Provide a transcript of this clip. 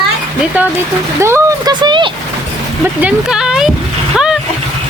Dito, dito. Doon kasi! Ba't dyan ka ay? Ha?